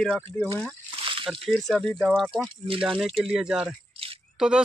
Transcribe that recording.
रख दिए हुए हैं और फिर से अभी दवा को मिलाने के लिए जा रहे हैं। तो दोस्तों।